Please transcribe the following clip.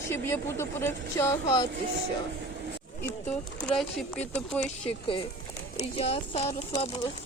Я буду перевдягатися. І до речі, підписчики, я зараз вам.